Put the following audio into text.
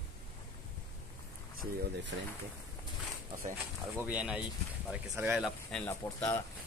Sí, o de frente. No sé, algo bien ahí para que salga en la portada.